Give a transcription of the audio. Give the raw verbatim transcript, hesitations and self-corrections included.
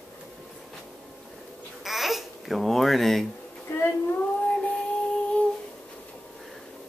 Good morning. Good morning.